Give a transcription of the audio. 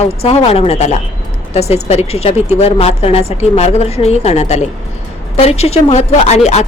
उत्साह वाढवण्यात आला. तसेच परीक्षेच्या भीतीवर मात करण्यासाठी मार्गदर्शनही करण्यात आले. परीक्षेचे महत्त्व आणि.